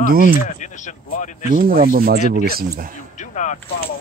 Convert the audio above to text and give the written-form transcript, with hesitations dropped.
눈을 한번 맞아 보겠습니다.